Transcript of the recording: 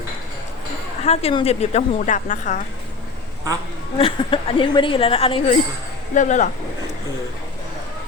ถ้ากินดิบๆจะหูดับนะคะ ฮะ อันนี้ไม่ได้ยินแล้วนะ อันนี้คือเริ่มแล้วเหรอ เออ